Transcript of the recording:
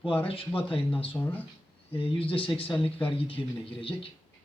Bu araç Şubat ayından sonra %80'lik vergi dilimine girecek.